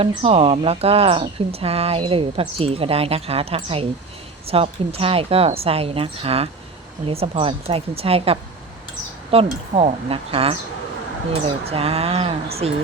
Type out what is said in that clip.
ต้นหอมแล้วก็ขึ้นช่ายหรือผักชีก็ได้นะคะ ถ้าใคร ชอบขึ้นช่ายก็ใส่นะคะวันนี้สมพรใส่ขึ้นช่ายกับ ต้นหอมนะคะ นี่เลยจ้าสี